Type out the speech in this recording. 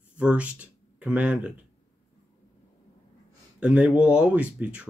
first commanded. And they will always be true.